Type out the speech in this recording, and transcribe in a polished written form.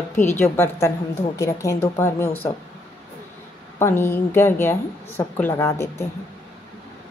फिर जो बर्तन हम धो के रखे हैं दोपहर में, वो सब पानी गर गया है, सबको लगा देते हैं।